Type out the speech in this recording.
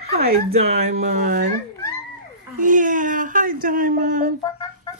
Hi, Diamond. Yeah, hi, Diamond.